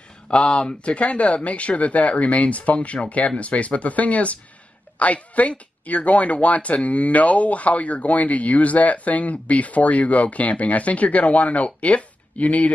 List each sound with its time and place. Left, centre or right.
0.3 s a woman's voice: left